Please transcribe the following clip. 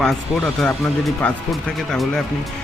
passport, অর্থাৎ আপনার যদি পাসপোর্ট থাকে তাহলে আপনি